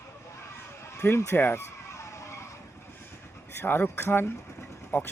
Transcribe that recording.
Filmfare Shahrukh Khan.